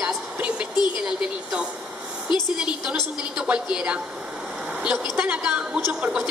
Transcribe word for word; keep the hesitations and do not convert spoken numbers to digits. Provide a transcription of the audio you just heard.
Pero investiguen el delito. Y ese delito no es un delito cualquiera. Los que están acá, muchos por cuestiones